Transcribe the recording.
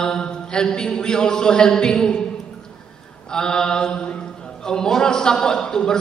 Helping, we also helping a moral support to.